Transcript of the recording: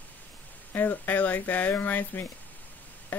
I like that. It reminds me.